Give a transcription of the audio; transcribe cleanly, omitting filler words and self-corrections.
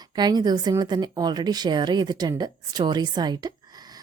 കഴിഞ്ഞ ദിവസങ്ങളിൽ തന്നെ ഓൾറെഡി ഷെയർ ചെയ്തിട്ടുണ്ട് സ്റ്റോറീസായിട്ട്.